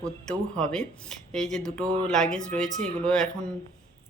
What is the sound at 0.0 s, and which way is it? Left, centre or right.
Speech, centre.